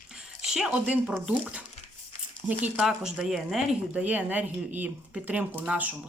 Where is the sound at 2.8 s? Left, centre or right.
Centre.